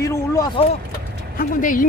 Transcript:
위로 올라와서 한 군데.